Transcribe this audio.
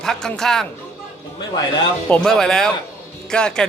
พักข้าง ผมไม่ไหวแล้ว ๆ ผมไม่ไหวแล้ว ก็แค่